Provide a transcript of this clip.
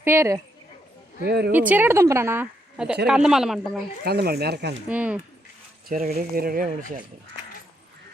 పేరు? పేరు. ఈ చిరగడ దుంపనా? అదే కందమాలం అంటామా? కందమల మెరకంద. చిరగడి గిరగడి ఒడిసేది.